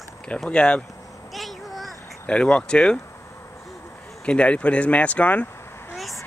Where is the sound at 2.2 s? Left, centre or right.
Left.